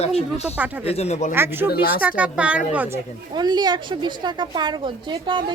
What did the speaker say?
এবং দ্রুত পাঠাবেন। এই জন্য বলেন যে ভিডিওটা 120 টাকা পার গজ, অনলি 120 টাকা পার গজ। যেটা।